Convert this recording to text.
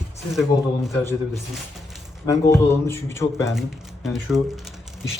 Siz de gold olanı tercih edebilirsiniz. Ben gold olanı çünkü çok beğendim. Yani şu.